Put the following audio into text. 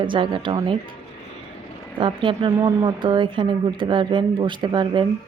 জায়গাটা অনেক। তো আপনি আপনার মন মতো এখানে ঘুরতে পারবেন, বসতে পারবেন।